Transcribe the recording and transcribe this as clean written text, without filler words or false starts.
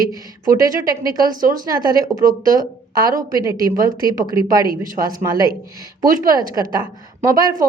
ફૂટેજો technical સોર્સના આધારે ઉપરોક્ત આરોપીને ટીમવર્કથી પકડી પાડી વિશ્વાસમાં લઈ પૂછપરછ કરતા મોબાઈલ ફોન.